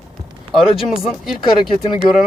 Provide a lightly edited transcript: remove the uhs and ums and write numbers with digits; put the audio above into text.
Aracımızın ilk hareketini gören